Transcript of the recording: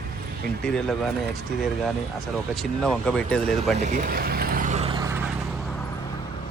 ఇంటీరియర్లో కానీ ఎక్స్టీరియర్ కానీ అసలు ఒక చిన్న వంక పెట్టేది లేదు బండికి.